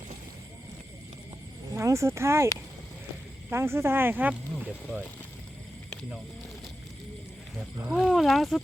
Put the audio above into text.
หลังสุดท้าย หลังสุดท้ายครับ เรียบร้อยพี่น้องเรียบร้อย โอ้หลังสุด